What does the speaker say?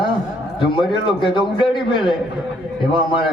જો મરેલો કે તો ઉડાડી મેલે. એમાં અમારા.